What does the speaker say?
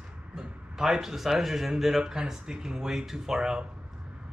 The pipes, the silencers ended up kind of sticking way too far out.